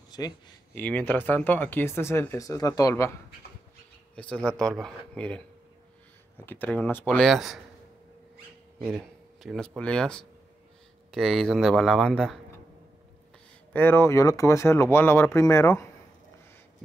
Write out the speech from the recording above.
¿Sí? Y mientras tanto, aquí esta es la tolva. Esta es la tolva, miren. Aquí trae unas poleas. Miren, trae unas poleas que ahí es donde va la banda. Pero yo lo que voy a hacer, lo voy a lavar primero.